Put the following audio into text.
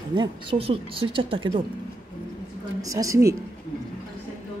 ね、ソースついちゃったけど、刺身。